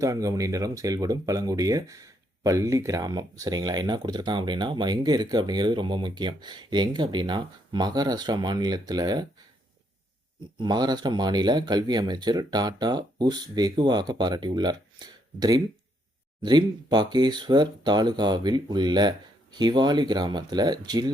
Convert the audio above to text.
24 மணி நேரம் செயல்படும் பழங்குடிய பள்ளி கிராமம். சரிங்களா? என்ன கொடுத்துருக்காங்க அப்படின்னா, எங்கே இருக்குது அப்படிங்கிறது ரொம்ப முக்கியம். இது எங்கே அப்படின்னா மகாராஷ்டிரா மாநில கல்வி அமைச்சர் டாடா புஷ் வெகுவாக பாராட்டியுள்ளார். திரிம்பகேஸ்வர் தாலுகாவில் உள்ள ஹிவாலி கிராமத்தில்.